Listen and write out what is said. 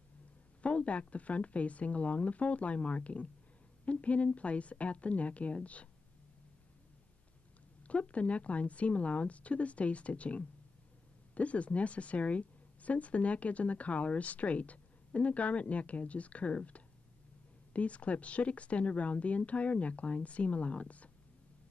Fold back the front facing along the fold line marking and pin in place at the neck edge. Clip the neckline seam allowance to the stay stitching. This is necessary since the neck edge on the collar is straight and the garment neck edge is curved. These clips should extend around the entire neckline seam allowance.